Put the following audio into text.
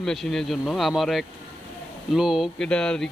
মেশিনের জন্য। আমার এক লোক এটা।